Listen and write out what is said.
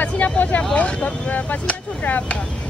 पसीना पोछा, बहुत पसीना छूट रहा है आपका।